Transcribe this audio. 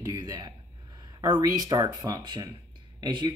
Do that. Our restart function. As you